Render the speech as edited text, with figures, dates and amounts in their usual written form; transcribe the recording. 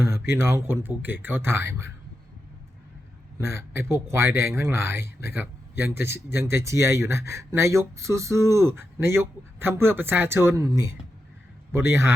พี่น้องคนภูเก็ตเขาถ่ายมานะไอ้พวกควายแดงทั้งหลายนะครับ ยังจะเชียร์อยู่นะ นายกสู้ๆนายกทำเพื่อประชาชนนี่ บริหาร